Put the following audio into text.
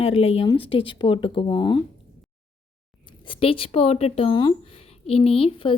கார்னர்லையும் stitch போட்டுக்குவோம். Stitch போட்டுட்டோம். இனி.